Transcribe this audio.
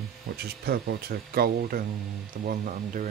which is purple to gold, and the one that I'm doing.